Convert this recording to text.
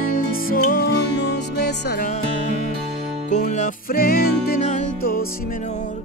El sol nos besará con la frente en alto, si menor.